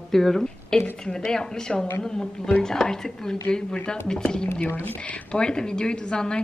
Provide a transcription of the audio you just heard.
Diyorum. Editimi de yapmış olmanın mutluluğuyla artık bu videoyu burada bitireyim diyorum. Bu arada videoyu düzenlerken